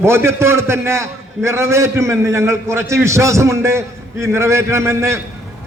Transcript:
ബോധ്യത്തോടെ തന്നെ നിറവേറ്റുമെന്ന് ഞങ്ങൾ കുറച്ച് വിശ്വാസമുണ്ട്. ഈ നിറവേറ്റണമെന്ന്.